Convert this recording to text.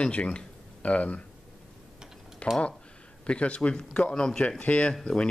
Challenging part, because we've got an object here that we